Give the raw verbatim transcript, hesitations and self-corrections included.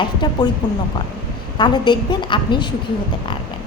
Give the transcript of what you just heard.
লাইফটা পরিপূর্ণ করেন, তাহলে দেখবেন আপনি সুখী হতে পারবেন।